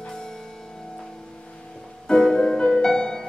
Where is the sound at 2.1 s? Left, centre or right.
Centre.